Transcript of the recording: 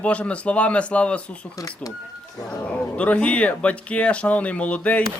Божими словами, слава Ісусу Христу! Дорогі батьки, шановний молодий,